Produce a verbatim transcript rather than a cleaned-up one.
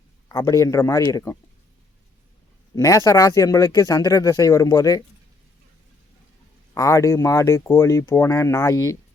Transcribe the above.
அப்படின்ற மாதிரி இருக்கும். மேச ராசி என்பதற்கு சந்திர திசை வரும்போது ஆடு, மாடு, கோழி, பூனை, நாய்.